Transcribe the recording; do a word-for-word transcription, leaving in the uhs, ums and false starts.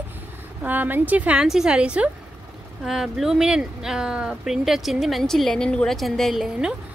మంచి fancy saris, blue మీద print వచ్చింది, మంచి లెనిన్ కూడా, చందేరి లెనిన్.